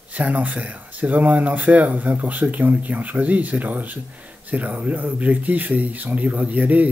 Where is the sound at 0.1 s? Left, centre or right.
Right.